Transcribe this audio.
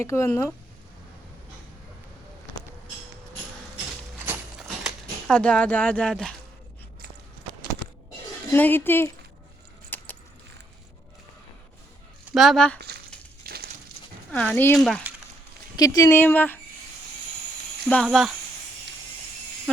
വന്നു. അതാ അതാ അതാ അതാ. എന്നാ കിറ്റി, ബാ ബാ. ആ നീയും ബാ കിറ്റി, നീയും വാ ബാ ബാ.